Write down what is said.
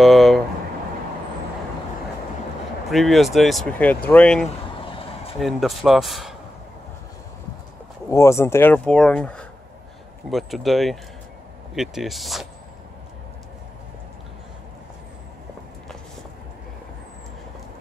Previous days we had rain and the fluff wasn't airborne, but today it is.